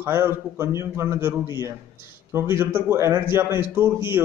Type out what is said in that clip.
खाया उसको कंज्यूम करना जरूरी है, क्योंकि जब तक वो एनर्जी आपने स्टोर की है।